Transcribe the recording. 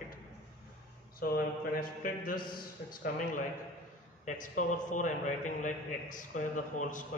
So when I split this, it's coming like x power 4, I'm writing like x square the whole square.